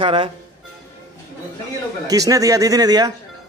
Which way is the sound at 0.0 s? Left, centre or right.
Centre.